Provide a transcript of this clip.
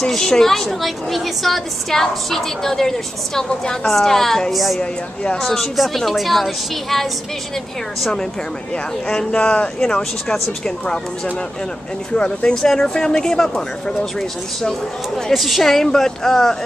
Shapes She might, but like we saw the steps, she didn't know they were there. She stumbled down the steps. Okay, yeah. So she definitely so we can tell has that she has vision impairment. Some impairment, yeah. And, you know, she's got some skin problems and a few other things, and her family gave up on her for those reasons. So it's a shame, but